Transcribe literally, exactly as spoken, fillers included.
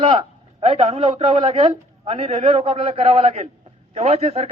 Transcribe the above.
डहाणूला उतरावं लागेल आणि रेल्वे रोको आपल्याला करावा लागेल, तेव्हाच हे सरकार.